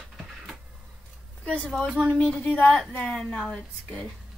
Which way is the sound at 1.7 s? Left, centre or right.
Centre.